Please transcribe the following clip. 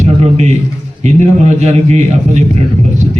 ఇందిరమ్మ రాజ్యానికి అప్పచెప్పినటువంటి పరిస్థితి.